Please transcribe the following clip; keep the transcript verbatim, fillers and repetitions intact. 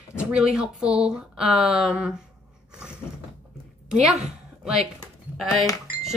It's really helpful. Um, yeah, like I should.